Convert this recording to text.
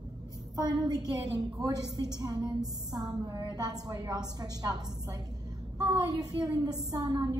Finally getting gorgeously tan in summer. That's why you're all stretched out, because it's like, oh, you're feeling the sun on your